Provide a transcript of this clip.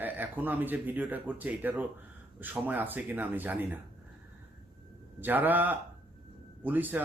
এখনো আমি যে ভিডিওটা করছি এটারও সময় আছে কিনা আমি জানি না। যারা পুলিশে